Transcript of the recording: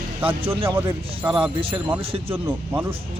তার জন্য আমাদের সারা দেশের মানুষের জন্য মানুষ।